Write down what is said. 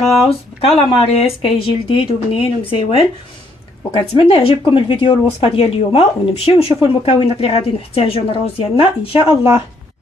روز بكالاماريس كيجي لذيذ وبنين ومزيون. وكنتمنى يعجبكم الفيديو الوصفة ديال اليوم، ونمشيو نشوفوا المكونات اللي غادي نحتاجو للروز ديالنا ان شاء الله.